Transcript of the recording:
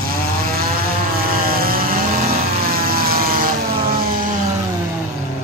(no speech)